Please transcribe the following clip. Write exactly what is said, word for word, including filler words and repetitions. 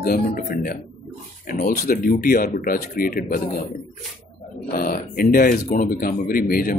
Government of India and also the duty arbitrage created by the government, uh, India is going to become a very major.